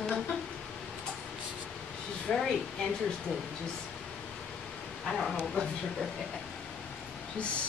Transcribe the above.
She's very interested, just, I don't know what goes through her head. Just.